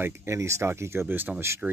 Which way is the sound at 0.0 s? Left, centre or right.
Right.